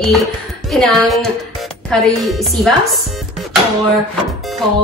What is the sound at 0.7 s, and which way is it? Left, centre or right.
A woman's voice, centre.